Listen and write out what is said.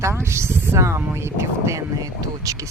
Аж з самої південної точки.